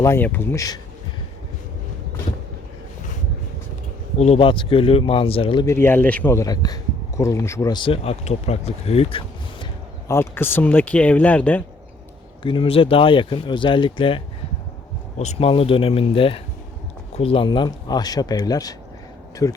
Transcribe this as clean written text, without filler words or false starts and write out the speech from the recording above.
Alan yapılmış. Ulubat Gölü manzaralı bir yerleşme olarak kurulmuş burası. Aktopraklık Höyük. Alt kısımdaki evler de günümüze daha yakın. Özellikle Osmanlı döneminde kullanılan ahşap evler. Türk